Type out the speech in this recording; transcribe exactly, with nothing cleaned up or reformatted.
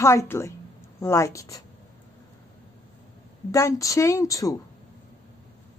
Tightly, like it. Then chain two.